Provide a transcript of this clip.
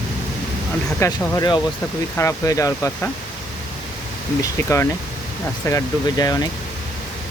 ঢাকা শহরের অবস্থা খুবই খারাপ হয়ে যাওয়ার কথা বৃষ্টির কারণে, রাস্তাঘাট ডুবে যায় অনেক।